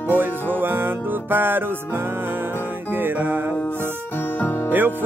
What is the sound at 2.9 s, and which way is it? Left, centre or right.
Music, right.